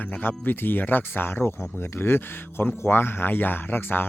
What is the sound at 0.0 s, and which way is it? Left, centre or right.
Speech, left.